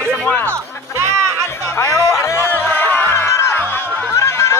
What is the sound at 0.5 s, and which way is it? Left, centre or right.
Music, right.